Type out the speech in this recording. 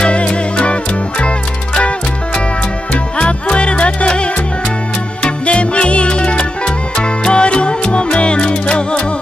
Acuérdate de mí por un momento.